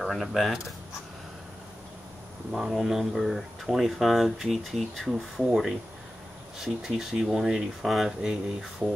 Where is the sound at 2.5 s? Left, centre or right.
Centre.